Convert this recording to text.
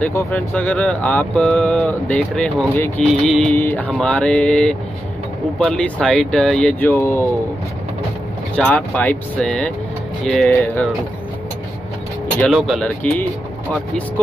देखो फ्रेंड्स, अगर आप देख रहे होंगे कि हमारे ऊपरली साइड ये जो चार पाइप्स हैं ये येलो कलर की, और इसको।